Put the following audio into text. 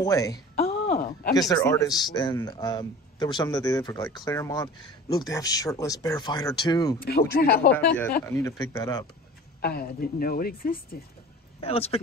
Away. Oh, because they're artists, and there were some that they did for like Claremont. Look, they have shirtless Bear Fighter too, which we don't have yet. I need to pick that up. I didn't know it existed. Yeah, let's pick.